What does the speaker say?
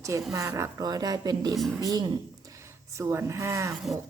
7มาหลักร้อยได้เป็นเด่นวิ่ง ส่วน 5 6